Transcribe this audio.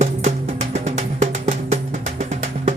(no speech)